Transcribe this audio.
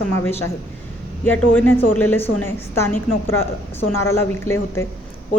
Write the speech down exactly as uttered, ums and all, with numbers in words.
समावेश आहे. या टोळीने चोरलेले सोने स्थानिक नोकरा सोनाराला विकले होते.